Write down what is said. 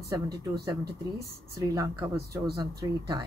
72-73, Sri Lanka was chosen three times.